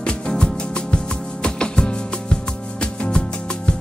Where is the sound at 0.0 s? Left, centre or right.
Left.